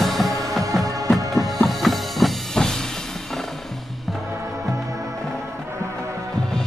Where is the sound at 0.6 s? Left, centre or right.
Right.